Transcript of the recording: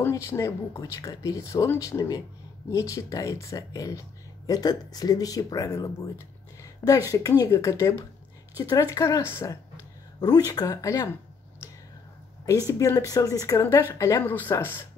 Солнечная буквочка. Перед солнечными не читается «Л». Это следующее правило будет. Дальше книга Катеб, тетрадь Караса, ручка Алям. А если бы я написал здесь карандаш, Алям Русас.